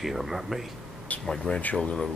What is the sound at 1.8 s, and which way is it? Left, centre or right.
Speech, left.